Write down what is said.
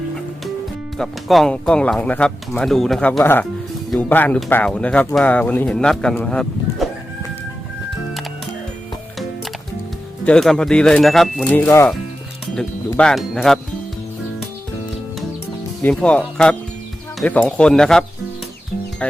กับกล้องหลังนะครับ มาดูนะครับว่าอยู่บ้านหรือเปล่านะครับ ว่าวันนี้เห็นนัดกันนะครับ เจอกันพอดีเลยนะครับ วันนี้ก็ อยู่บ้านนะครับ ดีมพ่อครับ ได้สองคนนะครับ